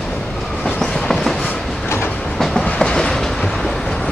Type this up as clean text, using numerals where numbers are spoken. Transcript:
(no speech)